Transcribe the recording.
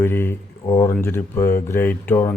Orange dip, great orange.